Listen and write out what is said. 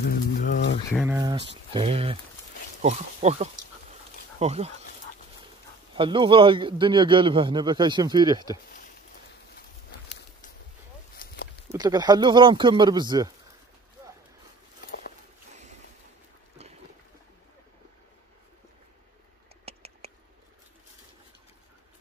حلوف راه الدنيا قالبها هنا باك يشم في ريحته. قلت لك الحلوف راه مكمر بزاف.